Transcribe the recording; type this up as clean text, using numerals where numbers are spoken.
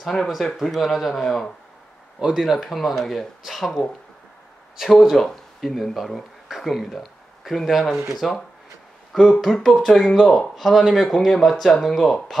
산을 보세요. 불변하잖아요. 어디나 편만하게 차고 채워져 있는 바로 그겁니다. 그런데 하나님께서 그 불법적인 거, 하나님의 공의에 맞지 않는 거,